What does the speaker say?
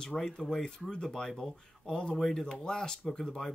Right the way through the Bible, all the way to the last book of the Bible.